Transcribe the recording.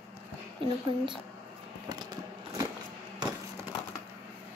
Unicorns.